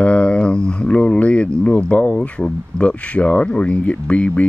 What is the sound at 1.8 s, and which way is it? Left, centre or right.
Speech, left.